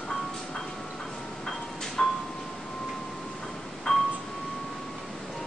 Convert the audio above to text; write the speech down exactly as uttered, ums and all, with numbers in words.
(no speech)